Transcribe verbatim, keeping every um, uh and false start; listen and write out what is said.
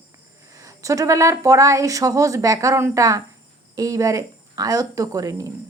ছোটবেলার পড়া এই সহজ ব্যাকরণটা এইবারে আয়ত্ত করে নিন।